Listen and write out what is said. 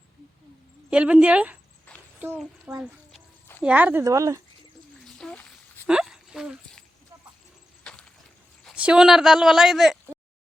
ಎಲ್ಲಿ ಬಂದು ಹೇಳು? 2 1. ಯಾರ್ದಿದು ಹೊಲ? ಹಾಂ, ಶಿವನರ್ದು ಅಲ್ವಲ್ಲ ಇದು.